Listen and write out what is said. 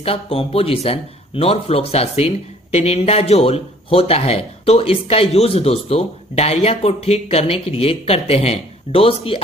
इसका composition norfloxacin tinidazole होता है। तो इसका यूज दोस्तों डायरिया को ठीक करने के लिए करते हैं। डोज की।